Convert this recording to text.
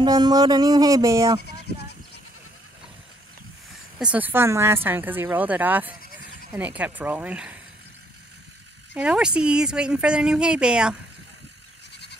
Unload a new hay bale. This was fun last time because he rolled it off and it kept rolling. And horsies waiting for their new hay bale.